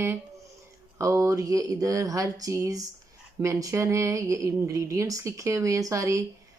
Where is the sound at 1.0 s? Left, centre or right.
Right.